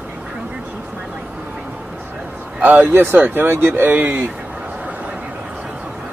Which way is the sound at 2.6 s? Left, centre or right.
Right.